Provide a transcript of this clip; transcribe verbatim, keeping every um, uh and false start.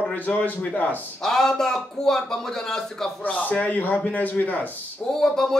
Rejoice with us. Baba, kuwa pamoja nasi kwa furaha, Share your happiness with us. Kuwa pamoja.